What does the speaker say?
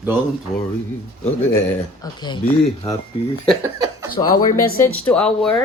Don't worry. Okay. Okay. Be happy. So our message to our